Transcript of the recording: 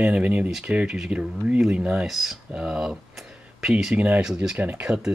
Fan of any of these characters, you get a really nice piece. You can actually just kind of cut this.